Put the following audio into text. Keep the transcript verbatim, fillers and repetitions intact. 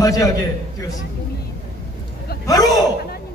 맞이하게 되었습니다. 바로.